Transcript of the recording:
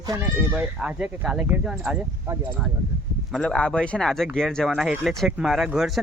છે ને એ ભાઈ આજે કે કાલે ઘેર જવાના? આજે? મતલબ આ ભાઈ છે ને આજે ઘેર જવાના છે, એટલે છેક મારા ઘર છે.